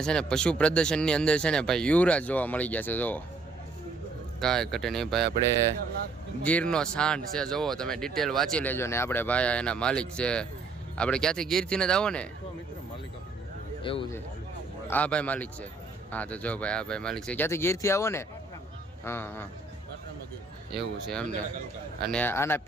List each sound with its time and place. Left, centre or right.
0.0 s speech: centre
4.4 s speech: centre
6.4 s speech: centre
13.8 s speech: centre
14.8 s speech: centre
20.7 s speech: centre